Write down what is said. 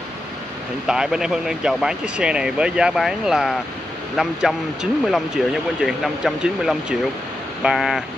Hiện tại bên em Hưng đang chào bán chiếc xe này với giá bán là 595 triệu nha quý anh chị, 595 triệu. Và